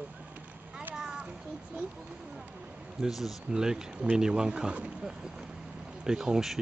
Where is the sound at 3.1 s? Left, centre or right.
Centre.